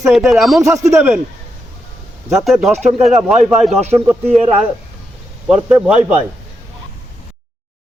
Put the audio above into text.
এদের এমন শাস্তি দেবেন যাতে ধর্ষণকারীরা ভয় পায়, ধর্ষণ করতে এর করতে ভয় পায়।